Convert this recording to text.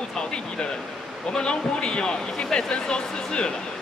炒地皮的人。我们龙埔里哦已经被征收4次了。